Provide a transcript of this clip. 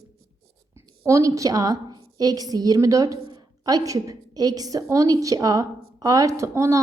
12a eksi 24 a küp eksi 12a artı 16.